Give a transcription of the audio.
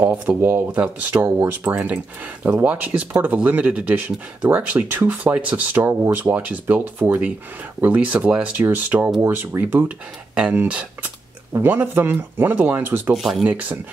Off the wall without the Star Wars branding. Now, the watch is part of a limited edition. There were actually two flights of Star Wars watches built for the release of last year's Star Wars reboot, and one of the lines was built by Nixon.